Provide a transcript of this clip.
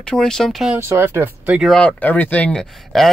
Sometimes, so I have to figure out everything as